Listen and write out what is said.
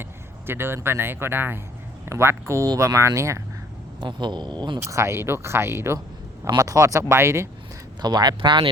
จะเดินไปไหนก็ได้ วัดกูประมาณนี้ โอ้โหไข่ด้วยไข่ด้วยเอามาทอดสักใบดิ ถวายพระนี่